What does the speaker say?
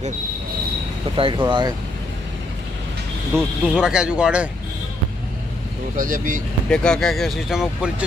तो टाइट हो रहा है। दूसरा क्या जुगाड़ है? दूसरा जब भी डेका क्या क्या सिस्टम है, ऊपर नीचे।